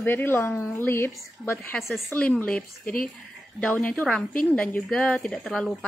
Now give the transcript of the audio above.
Very long leaves but has a slim leaves. Jadi daunnya itu ramping dan juga tidak terlalu.